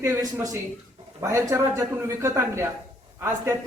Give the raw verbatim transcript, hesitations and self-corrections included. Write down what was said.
तेवीस म्हशी बाहेरच्या राज्यातून विकत आणल्या. आज त्या.